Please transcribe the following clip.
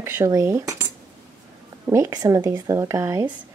Actually make some of these little guys.